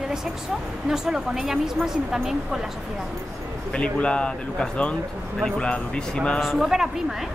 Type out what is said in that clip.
De sexo, no solo con ella misma, sino también con la sociedad. Película de Lukas Dhont, película durísima. Su ópera prima, ¿eh?